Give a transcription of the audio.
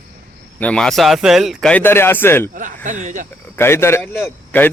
नाही, मासा असेल, काहीतरी असेल, काहीतरी. काही.